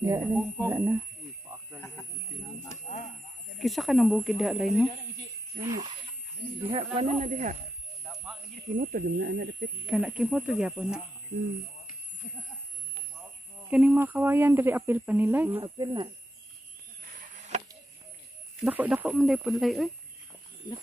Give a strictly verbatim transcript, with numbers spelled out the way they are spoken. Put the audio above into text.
Ya, wala na. Kisa ka ng bukid diha lay no? Ano? Diha kuno na diha. Kimoto na ana dapit. Kana kimoto gyapon na. Hmm. Kaning mga kawayan diri apil pa nila. Mga apil na. Dako dako man day pud lay oy.